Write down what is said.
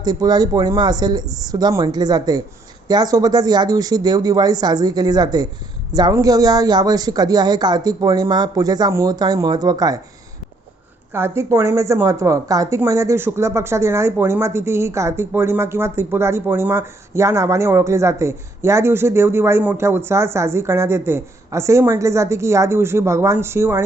त्रिपुरारी पौर्णिमा असे सुद्धा म्हटले जाते. त्यासोबतच या दिवशी देवदिवाळी साजरी केली जाते. जाणून घेऊया यावर्षी कधी आहे कार्तिक पौर्णिमा, पूजेचा मुहूर्त आणि महत्त्व काय? कार्तिक पौर्णिमेचे महत्त्व. कार्तिक महिन्यातील शुक्ल पक्षात येणारी पौर्णिमा तिथी ही कार्तिक पौर्णिमा किंवा त्रिपुरारी पौर्णिमा या नावाने ओळखली जाते. या दिवशी देवदिवाळी मोठ्या उत्साहात साजरी करण्यात येते. असेही म्हटले जाते की या दिवशी भगवान शिव आणि